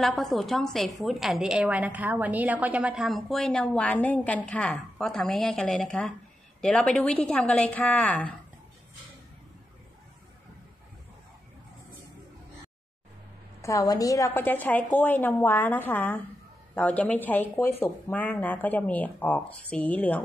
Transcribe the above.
รับเข้าสู่ช่องเสกฟู้ดแอนด์ DIY นะคะ วันนี้เราก็จะมาทำกล้วยน้ำว้านึ่งกันค่ะ ก็ทำง่ายๆกันเลยนะคะ เดี๋ยวเราไปดูวิธีทำกันเลยค่ะ ค่ะวันนี้เราก็จะใช้กล้วยน้ำว้านะคะ เราจะไม่ใช้กล้วยสุกมากนะ ก็จะมีออกสีเหลือง